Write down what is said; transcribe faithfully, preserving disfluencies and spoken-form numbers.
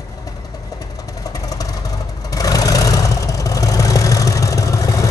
(no speech)